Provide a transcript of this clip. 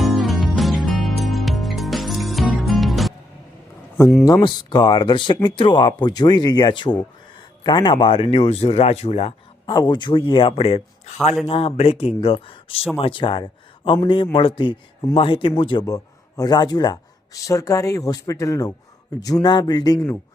નમસ્કાર દર્શક મિત્રો, આપ જોઈ રહ્યા છો કાનાબાર ન્યૂઝ રાજુલા. આવો જોઈએ આપણે હાલના બ્રેકિંગ સમાચાર. અમને મળતી માહિતી મુજબ રાજુલા સરકારી હોસ્પિટલનું જૂના બિલ્ડિંગનું.